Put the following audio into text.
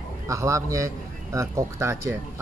A hlavne koktáte.